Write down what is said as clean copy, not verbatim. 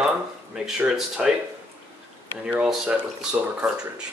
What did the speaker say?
On, make sure it's tight, and you're all set with the silver cartridge.